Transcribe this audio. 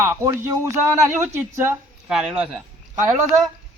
ડાકોર જેવું છે અને આની શું ચીજ છે? કારેલો છે. કારેલો છે.